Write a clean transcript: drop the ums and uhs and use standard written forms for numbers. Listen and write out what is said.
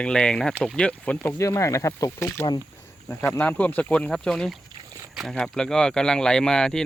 แรงๆนะฮะตกเยอะฝนตกเยอะมากนะครับ ตกทุกวันนะครับ น้ำท่วมสกลครับช่วงนี้ นะครับ แล้วก็กำลังไหลมาที่